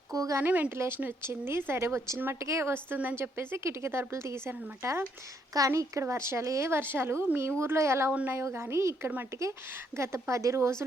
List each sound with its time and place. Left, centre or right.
0.1 s speech: right
0.4 s a woman's voice: right
3.3 s a woman's voice: right
5.5 s a woman's voice: right